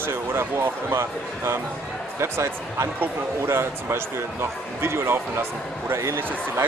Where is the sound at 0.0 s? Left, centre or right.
Right.